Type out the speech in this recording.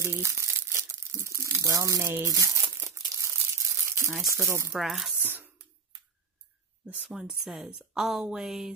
Well made. Nice little brass. This one says always.